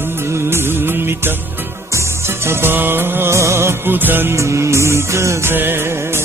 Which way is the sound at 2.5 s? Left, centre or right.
Right.